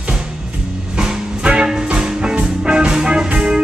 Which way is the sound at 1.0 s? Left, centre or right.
Centre.